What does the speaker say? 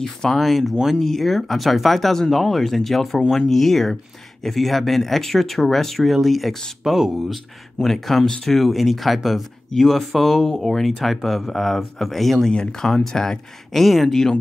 Fined 1 year, I'm sorry, $5,000 and jailed for 1 year if you have been extraterrestrially exposed when it comes to any type of UFO or any type of alien contact, and you don't